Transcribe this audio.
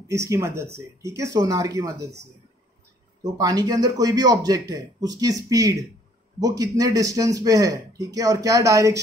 इसकी मदद से, ठीक है, सोनार की मदद से। तो पानी के अंदर कोई भी ऑब्जेक्ट है, उसकी स्पीड, वो कितने डिस्टेंस पे है, ठीक है, और क्या डायरेक्शन।